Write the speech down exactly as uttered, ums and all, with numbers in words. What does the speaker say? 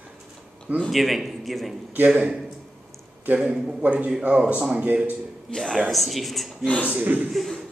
Hmm? Giving, giving. Giving. Giving. What did you, oh, someone gave it to you. Yeah, I received. You received.